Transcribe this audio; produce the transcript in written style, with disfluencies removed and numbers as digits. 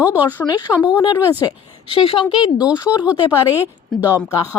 বর্ষণের সম্ভাবনা রয়েছে। সেই সঙ্গে দোসর হতে পারে দমকা।